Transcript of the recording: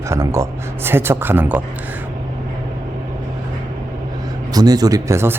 하는 것, 세척하는 것, 분해 조립해서.